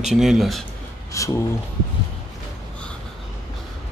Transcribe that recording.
Tsinelas. So,